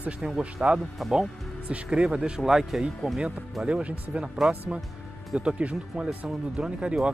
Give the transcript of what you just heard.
Vocês tenham gostado, tá bom? Se inscreva, deixa o like aí, comenta. Valeu, a gente se vê na próxima. Eu tô aqui junto com o Alessandro do Drone Carioca.